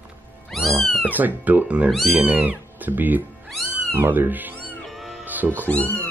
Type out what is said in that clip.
Wow, it's like built in their DNA to be mothers. So cool.